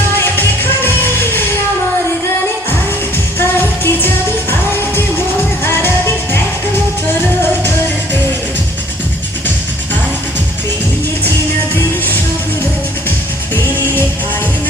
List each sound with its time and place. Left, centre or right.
0.2 s music: left
3.3 s music: left
5.6 s music: left